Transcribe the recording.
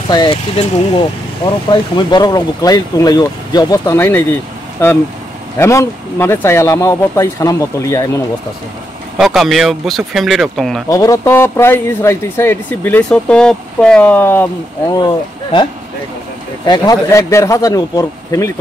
Accident bo wngo, oro prai somoi borok rok bo kwlai tonglaio, je obostha nai naidi, emon mane chaya lama obo tai sana motoliya emon obostha se. O kamio bwswk family rok tongna? Oboro to prai East Raingtwisa ADC village o to, 1000-1.5 hajar ni upor family.